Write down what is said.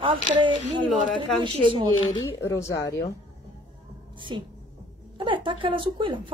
Altre minimo Allora, altre due ci sono. Cancellieri Rosario. Sì. Vabbè, attaccala su quella, non fa.